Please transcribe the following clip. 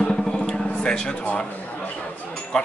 Sachertorte.